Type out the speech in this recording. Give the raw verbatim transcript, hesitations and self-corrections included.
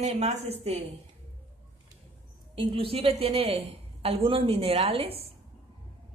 Más este, inclusive tiene algunos minerales.